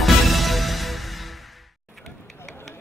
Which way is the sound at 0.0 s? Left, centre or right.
Centre.